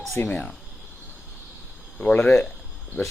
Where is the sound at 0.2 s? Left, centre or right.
Left.